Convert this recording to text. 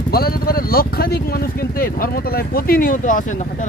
বলা যেতে পারে লক্ষাধিক মানুষ কিন্তু এই ধর্মতলায় প্রতিনিয়ত আসেন। হাজার।